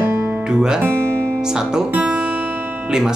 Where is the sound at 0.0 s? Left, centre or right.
Right.